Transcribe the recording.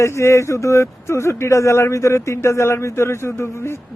সে শুধু 64টা জেলার ভিতরে 3টা জেলার ভিতরে শুধু।